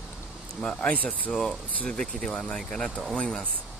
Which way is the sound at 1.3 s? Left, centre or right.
Centre.